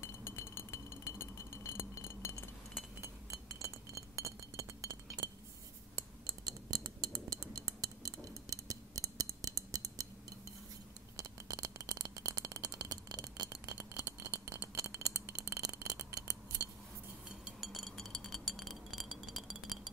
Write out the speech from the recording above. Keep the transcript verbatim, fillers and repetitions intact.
(no speech)